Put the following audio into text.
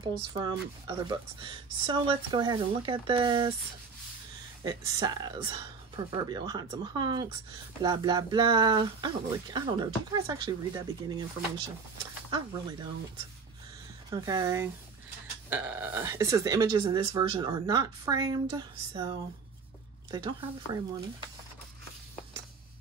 From other books. So let's go ahead and look at this. It says proverbial Handsome Hunks, blah, blah, blah. I don't know. Do you guys actually read that beginning information? I really don't. Okay. It says the images in this version are not framed, so they don't have a frame on it.